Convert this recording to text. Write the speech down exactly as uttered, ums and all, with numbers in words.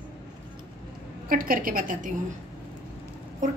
Cut करके बताती हूँ। और।